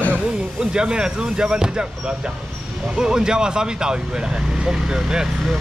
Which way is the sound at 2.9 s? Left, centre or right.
Centre.